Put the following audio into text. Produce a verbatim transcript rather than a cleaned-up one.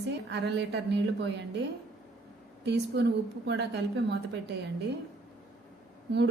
అర లీటర్ నీళ్లు పోయండి. టీ స్పూన్ ఉప్పు కూడా కలిపి మూత పెట్టేయండి. మూడు.